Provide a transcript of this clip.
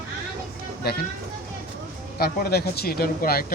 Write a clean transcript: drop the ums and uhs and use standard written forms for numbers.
দেখেন। তারপরে দেখাচ্ছি এটার উপর আরেকটা।